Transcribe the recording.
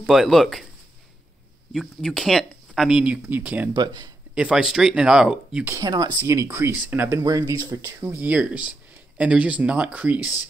But look, you can't, I mean, you can, but if I straighten it out, you cannot see any crease. And I've been wearing these for 2 years, and they're just not creased.